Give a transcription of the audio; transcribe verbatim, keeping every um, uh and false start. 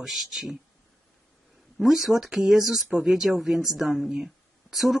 Mój słodki Jezus powiedział więc do mnie: córko,